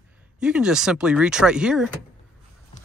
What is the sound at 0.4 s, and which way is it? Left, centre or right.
Speech, centre.